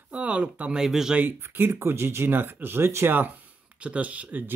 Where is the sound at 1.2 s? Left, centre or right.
Right.